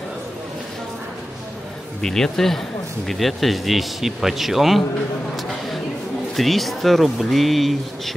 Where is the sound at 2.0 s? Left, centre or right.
Centre.